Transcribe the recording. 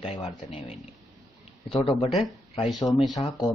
වර්ධනය වෙන්නේ. එතකොට ඔබට රයිසෝමේ සහ.